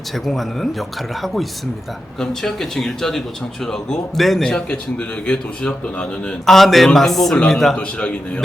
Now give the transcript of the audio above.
제공하는 역할을 하고 있습니다. 그럼 취약계층 일자리도 창출하고 네네. 취약계층들에게 도시락도 나누는 아, 네, 그런 행복을 맞습니다. 나누는 도시락이네요.